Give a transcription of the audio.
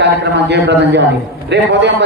కార్యక్రమం జయప్రదం చేయాలి. రేపు ఉదయం.